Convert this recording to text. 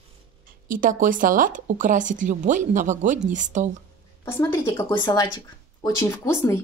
И такой салат украсит любой новогодний стол. Посмотрите, какой салатик. Очень вкусный.